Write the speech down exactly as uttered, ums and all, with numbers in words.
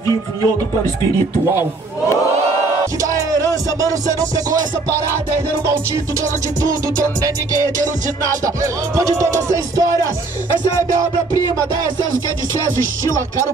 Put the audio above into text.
Vivo em outro plano espiritual. Que da herança, mano, cê não pegou essa parada. Herdeiro maldito, dono de tudo, dono não é ninguém, herdeiro de nada. Pode tomar essa história, essa é minha obra-prima. Dá excesso que é de César, estilo a cara.